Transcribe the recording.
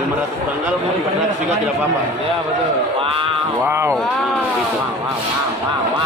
500 panggal, mau 400 juga tidak apa-apa. Ya, betul. Wow. Wow. Nah, gitu. Wow, wow, wow, wow.